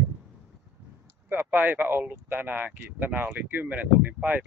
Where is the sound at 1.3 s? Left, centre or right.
Right.